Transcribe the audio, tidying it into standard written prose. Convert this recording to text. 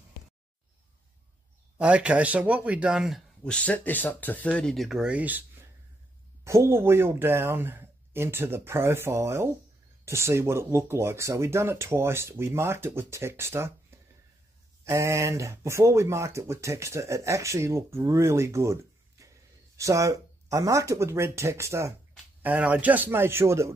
Okay, so what we done was set this up to 30 degrees, pull the wheel down into the profile to see what it looked like. So we done it twice. We marked it with Texta, and before we marked it with Texta, it actually looked really good. So I marked it with red Texta, and I just made sure that